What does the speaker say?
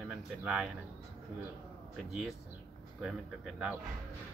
ມັນເປັນວາຍນະ ຄືເປັນຢີສ ເພື່ອໃຫ້ມັນເປັນເຫຼົ້າ.